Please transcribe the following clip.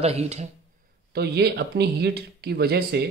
Heat है, तो ये अपनी हीट की वजह से।